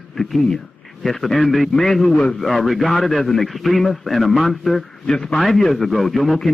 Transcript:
to Kenya. Yes, but and the man who was regarded as an extremist and a monster just 5 years ago, Jomo.